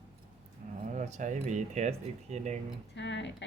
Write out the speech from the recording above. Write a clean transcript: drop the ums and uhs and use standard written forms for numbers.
อ๋อ เราใช้หวี test อีกทีหนึ่ง ใช่